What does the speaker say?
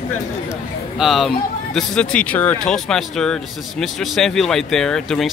This is a teacher, a Toastmaster. This is Mr. Sainvil right there doing